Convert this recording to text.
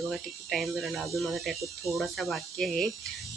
बघा किती टाईम झाला ना, अजून माझा टॅटू थोडासा बाकी आहे.